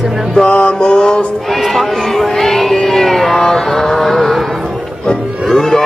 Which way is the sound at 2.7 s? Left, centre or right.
Centre.